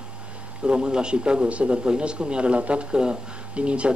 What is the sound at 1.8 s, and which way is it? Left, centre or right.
Speech, right.